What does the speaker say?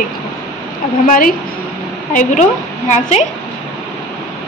देखो अब हमारी आईब्रो यहाँ से।